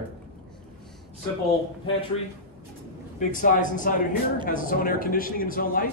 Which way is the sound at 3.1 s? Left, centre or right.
Left.